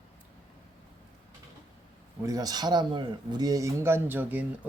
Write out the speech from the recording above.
우리가 사람을 우리의 인간적인